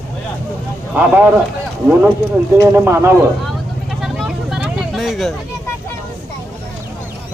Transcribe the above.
आभार विनोद रणते यांनी मानावं. नाही का?